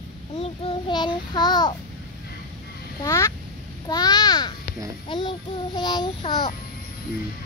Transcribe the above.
Ini Tuhan ho. Ba, ba. Ini Tuhan ho.